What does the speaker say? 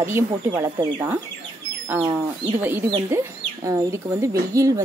பதியம் போட்டு வளர்த்தது தான். இது வந்து இதுக்கு வந்து வெயில்.